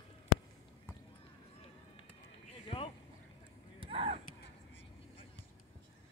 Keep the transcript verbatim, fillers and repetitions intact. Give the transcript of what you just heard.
There you go.